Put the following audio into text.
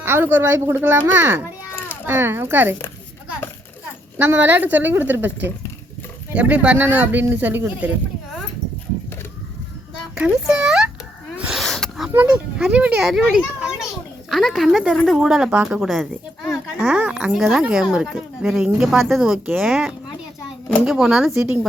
அவளுக்கு ஒரு வாய்ப்பு கொடுக்கலாமா? ஆ, உட்காரு. நம்ம விளையாட்டு சொல்லி கொடுத்துரு ஃபஸ்ட்டு, எப்படி பண்ணணும் அப்படின்னு சொல்லி கொடுத்துரு. கவிசா, அம்மாடி, அறிவடி அறிவடி. ஆனால் கண்ணை திறந்து ஊடால பார்க்கக்கூடாது. ஆ, அங்கே தான் கேம் இருக்குது. வேறு இங்கே பார்த்தது ஓகே. எங்கே போனாலும் சீட்டிங்.